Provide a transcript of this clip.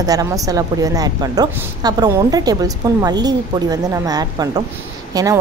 கரம் மசாலா பொடி வந்து ஆட் பண்ணுறோம். அப்புறம் 1.5 டேபிள் ஸ்பூன் மல்லி பொடி வந்து நம்ம ஆட் பண்ணுறோம். ஏன்னா